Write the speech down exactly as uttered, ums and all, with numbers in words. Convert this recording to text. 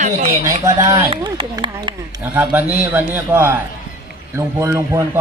ที่เตะไหนก็ได้ โอ้ยจะมันหายาก นะครับ วันนี้วันนี้ก็ ลุงพลลุงพลก็